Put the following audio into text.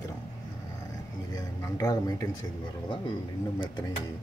மிக நன்றாக மெயின்டைன் செய்து வருவதால் இன்னும் எத்தனை.